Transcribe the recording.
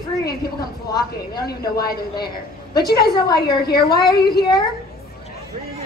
Free, and people come flocking. They don't even know why they're there. But you guys know why you're here. Why are you here?